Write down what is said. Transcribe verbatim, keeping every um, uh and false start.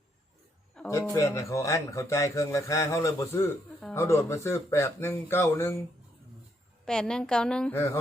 เจ็ดแปดน่ะเขาอั้นเขาจ่ายเครื่องราคาเขาเลยบ่ซื้อเขาโดดมาซื้อแปดหนึ่งเก้าหนึ่ง แปดหนึ่งเก้าหนึ่ง เออเขา